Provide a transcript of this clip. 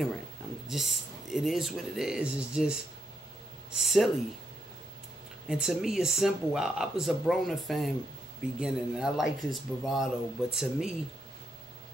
Ignorant. It is what it is. It's just silly. And to me, it's simple. I was a Broner fan beginning, and I liked his bravado. But to me,